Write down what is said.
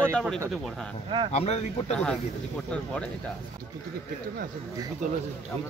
তারপর রিপোর্টে পড়, হ্যাঁ। আপনার রিপোর্টটা কোথায় গিয়ে? রিপোর্টটার পরে এটা। দুটো থেকে পেটটা না সব দিঘিতলা।